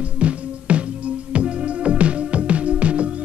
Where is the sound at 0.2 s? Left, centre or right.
Right.